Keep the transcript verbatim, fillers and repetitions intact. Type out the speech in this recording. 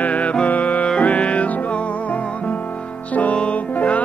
Is gone. So.